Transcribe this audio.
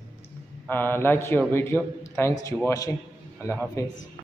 Like your video. Thanks to watching. Allah Hafiz.